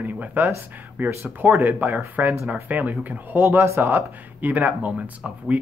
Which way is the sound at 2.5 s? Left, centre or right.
Right.